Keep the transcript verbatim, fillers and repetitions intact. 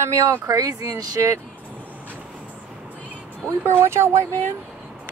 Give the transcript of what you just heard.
At me all crazy and shit. Oh, you better watch out, white man.